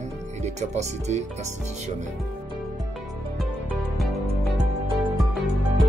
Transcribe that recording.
Et les capacités institutionnelles.